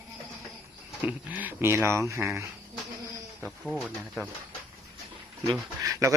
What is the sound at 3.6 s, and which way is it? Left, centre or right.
Speech, centre.